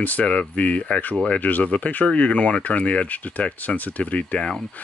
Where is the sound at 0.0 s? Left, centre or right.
Left.